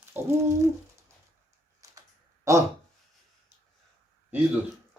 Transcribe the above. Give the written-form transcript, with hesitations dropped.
Abu. Al. İyi tut.